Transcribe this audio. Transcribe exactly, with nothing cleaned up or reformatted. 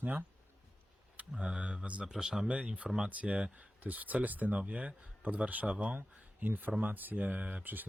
Was zapraszamy. Informacje to jest w Celestynowie pod Warszawą. Informacje prześlemy.